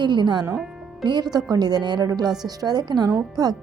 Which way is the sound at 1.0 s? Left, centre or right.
Right.